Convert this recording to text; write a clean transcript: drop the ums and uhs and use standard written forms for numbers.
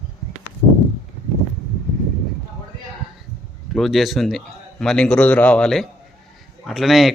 Close చేస్తుంది, మళ్ళీ ఇంకో రోజు రావాలి. అట్లనే.